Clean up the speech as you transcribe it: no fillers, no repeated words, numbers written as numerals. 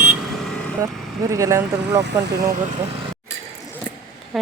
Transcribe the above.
तर घरी गेल्यानंतर ब्लॉग कंटिन्यू करतो.